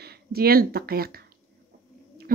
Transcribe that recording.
ديال الدقيق.